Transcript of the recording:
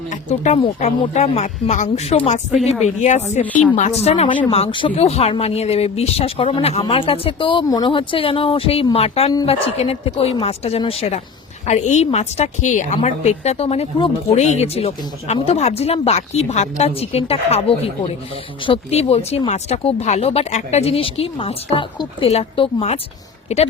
এতটা মোটা মোটা মাংস মাছ থেকে বেরিয়ে আসছে। এই মাছটা না মানে মাংসকেও হার মানিয়ে দেবে, বিশ্বাস করো। মানে আমার কাছে তো মনে হচ্ছে যেন সেই মাটন বা চিকেনের থেকে ওই মাছটা যেন সেরা। আর এই মাছটা খেয়ে আমার পেটটা তো মানে পুরো ভরেই গেছিল। আমি তো ভাবছিলাম বাকি ভাতটা চিকেনটা খাবো কি করে। সত্যি বলছি মাছটা খুব ভালো, বাট একটা জিনিস কি, মাছটা খুব তেলাত্মক মাছ এটা।